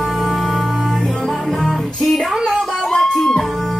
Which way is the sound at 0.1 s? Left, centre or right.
Centre.